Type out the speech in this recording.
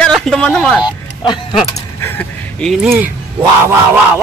Jalan teman-teman. Ini wah.